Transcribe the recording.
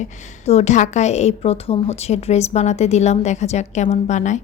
তো ঢাকায় এই প্রথম হচ্ছে ড্রেস বানাতে দিলাম, দেখা যাক কেমন বানায়।